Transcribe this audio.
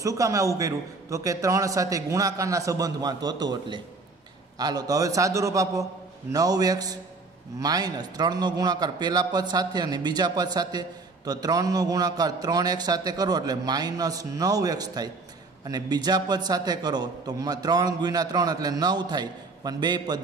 શું કામ આવું કર્યું? તો કે 3 સાથે ગુણાકારના સંબંધમાં તો હતો એટલે. હાલો, તો હવે સાદુરૂપ આપો. 9 એક્સ માઇનસ 3નો ગુણાકાર પહેલા પદ સાથે અને બીજા પદ સાથે, તો 3નો ગુણાકાર 3 એક્સ સાથે કરો એટલે માઇનસ 9 એક્સ થાય, અને બીજા પદ સાથે કરો તો 3 ગુણ્યા 3 એટલે 9 થાય, પણ બે પદ.